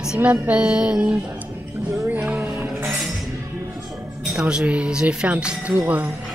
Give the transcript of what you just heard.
C'est ma peine. Attends, je vais faire un petit tour.